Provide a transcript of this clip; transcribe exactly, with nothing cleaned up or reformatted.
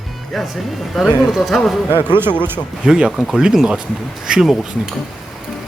야, 셉니다. 다른 네. 걸로 또 잡아줘. 네, 그렇죠, 그렇죠. 여기 약간 걸리는 것 같은데 휠목 없으니까.